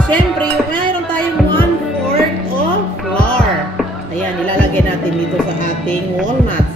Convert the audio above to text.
Siyempre, mayroon tayong 1/4 of flour. Ayan, ilalagay natin dito sa ating walnuts.